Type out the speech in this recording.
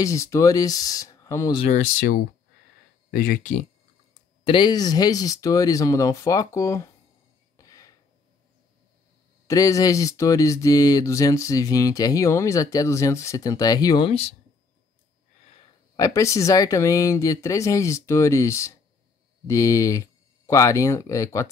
Resistores, vamos ver se eu vejo aqui. Três resistores, vamos dar um foco. Três resistores de 220 R ohms até 270 R ohms. Vai precisar também de três resistores de 40,